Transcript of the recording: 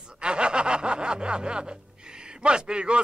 Mais perigoso.